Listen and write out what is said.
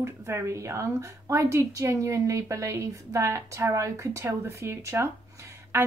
Very young, I did genuinely believe that tarot could tell the future. And